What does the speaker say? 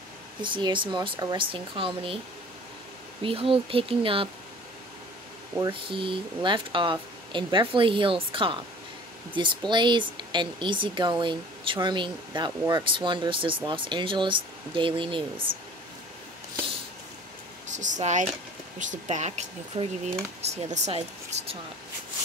This year's most arresting comedy. Rehold picking up where he left off in Beverly Hills Cop displays an easygoing, charming that works wonders as Los Angeles Daily News. It's the side, here's the back, the review, it's the other side, it's the top.